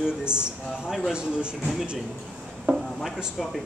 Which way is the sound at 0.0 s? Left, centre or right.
Centre.